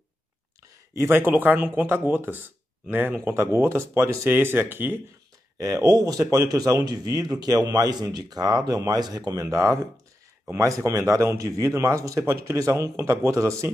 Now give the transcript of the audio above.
E vai colocar num conta-gotas, né? Num conta-gotas, pode ser esse aqui, ou você pode utilizar um de vidro, que é o mais indicado, é o mais recomendável. O mais recomendado é um de vidro, mas você pode utilizar um conta-gotas assim.